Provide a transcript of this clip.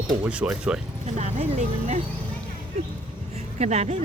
โอ้โหสวยสวย ขนาดให้ลิงนะ ขนาดให้